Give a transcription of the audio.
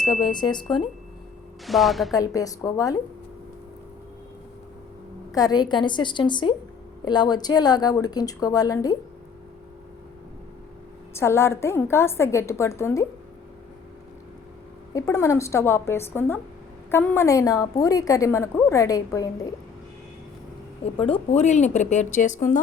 వేసేసుకొని బాగా కలిపేసుకోవాలి. కర్రీ కన్సిస్టెన్సీ ఇలా వచ్చేలాగా ఉడికించుకోవాలండి. చల్లారితే ఇంకాస్త గట్టి పడుతుంది. ఇప్పుడు మనం స్టవ్ ఆపేసుకుందాం. కమ్మనైన పూరీ కర్రీ మనకు రెడీ అయిపోయింది. ఇప్పుడు పూరీల్ని ప్రిపేర్ చేసుకుందాం.